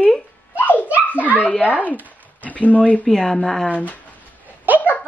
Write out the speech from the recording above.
Nee, dat is Daar ben jij. Heb je een mooie pyjama aan? Ik heb